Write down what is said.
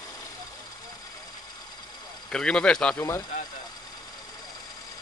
Carreguei uma vez, estava a filmar? Tá.